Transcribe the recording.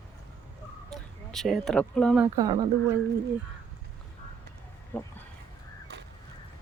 ക്ഷേത്രക്കുളമാണ് കാണുന്നത്, വലിയ.